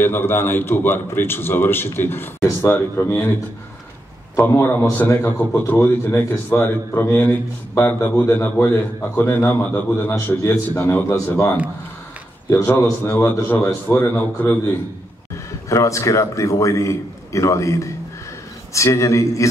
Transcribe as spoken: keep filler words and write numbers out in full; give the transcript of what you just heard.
Jednog dana i tu bar priču završiti, neke stvari promijeniti. Pa moramo se nekako potruditi, neke stvari promijeniti, bar da bude na bolje, ako ne nama, da bude našoj djeci, da ne odlaze van. Jer žalosno je, ova država je stvorena u krvlji. Hrvatski ratni vojni invalidi. Cijenjeni.